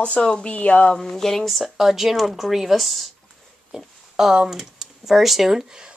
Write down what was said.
Also be getting General Grievous very soon.